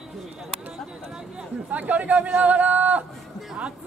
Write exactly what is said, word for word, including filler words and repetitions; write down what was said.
さあ距離感見ながら。